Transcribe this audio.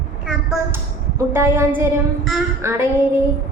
മുട്ടായി വാങ്ങിച്ചു തരും. അടങ്ങിരി.